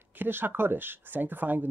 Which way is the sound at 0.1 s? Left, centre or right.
Right.